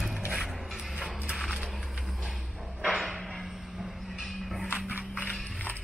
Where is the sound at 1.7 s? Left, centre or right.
Centre.